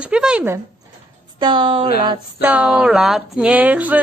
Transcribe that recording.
Śpiewajmy. 100 lat, 100 lat, niech żyje.